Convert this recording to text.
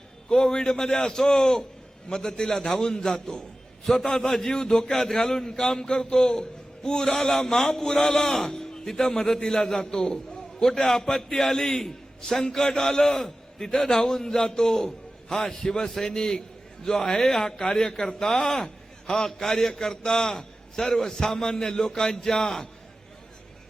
कोविडमध्ये असो, मदतीला धावून जातो. स्वतःचा जीव धोक्यात घालून काम करतो. पूर आला, महापूर आला, तिथं मदतीला जातो. कुठे आपत्ती आली, संकट आलं, तिथं धावून जातो. हा शिवसैनिक जो आहे, हा कार्यकर्ता सर्वसामान्य लोकांच्या.